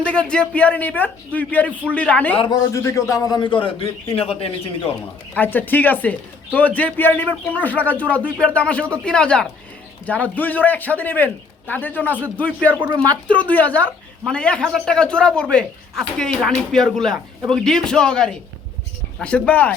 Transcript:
থেকে যে পেয়ারে নেবেন দুই পেয়ারই ফুললি রানিং। তারপরও যদি কেউ দামাদামি করে 2-3 হাজার টাকা নিচে নিতে পারবো না। আচ্ছা ঠিক আছে, তো যে পেয়ার নেবেন 1500 টাকা জোড়া, দুই পেয়ার দাম আসে কত? 3000। যারা দুই জোড়া একসাথে নেবেন তাদের জন্য আজকে দুই পেয়ার পড়বে মাত্র 2000, মানে 1000 টাকা জোড়া পড়বে আজকে এই রানিং পেয়ারগুলা এবং ডিম সহকারে। রাশেদ ভাই।